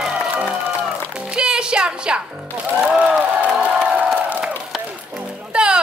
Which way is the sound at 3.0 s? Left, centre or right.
Right.